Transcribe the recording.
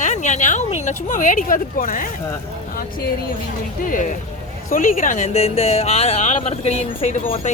ஞாபகம் இல்லை, நான் சும்மா வேடிக்கை பார்த்துட்டு போனேன். சரி அப்படின்னு சொல்லிட்டு சொல்லிக்கிறாங்க. இந்த ஆலமரத்துக்கடி இந்த சைடு பார்த்தா.